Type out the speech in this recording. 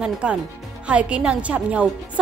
Ngăn cản, hai kỹ năng chạm nhau.